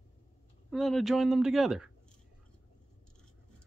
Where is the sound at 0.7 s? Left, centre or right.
Centre.